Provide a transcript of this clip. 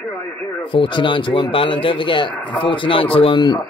49 to 1 Ballan. Don't forget, 49 to 1.